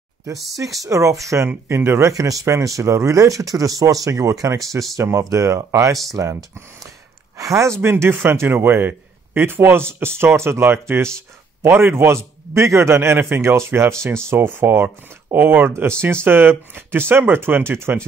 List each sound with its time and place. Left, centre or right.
0.8 s a man's voice: right
6.2 s a man's voice: right
7.3 s a man's voice: right